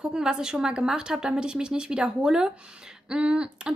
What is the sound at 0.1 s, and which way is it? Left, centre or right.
Speech, centre.